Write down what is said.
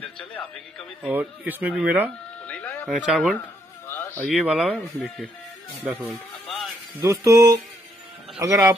और इसमें भी मेरा 4 वोल्ट और ये वाला देखिए 10 वोल्ट। दोस्तों अगर आप।